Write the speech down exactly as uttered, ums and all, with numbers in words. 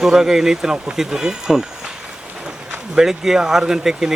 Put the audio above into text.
ಊರಾಗ ಏನೈತಿ ನಾವು ಕೊಟ್ಟಿದ್ದು ರೀ. ಹ್ಞೂ. ಬೆಳಿಗ್ಗೆ ಆರು ಗಂಟೆಗೆ.